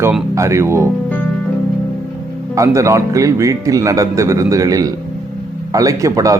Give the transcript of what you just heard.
அறிவோம். அந்த நாட்களில் வீட்டில் நடந்த விருந்துகளில் அழைக்கப்படாத.